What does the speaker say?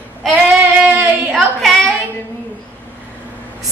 Hey, okay.